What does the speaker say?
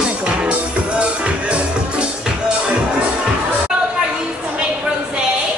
My glass. Are used to make rosé.